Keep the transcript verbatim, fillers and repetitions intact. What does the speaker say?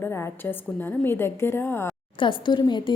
Add చేసుకున్నాను. మీ దగ్గర కస్తూరి మేతి.